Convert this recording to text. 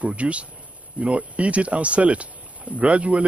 Produce, eat it and sell it. Gradually.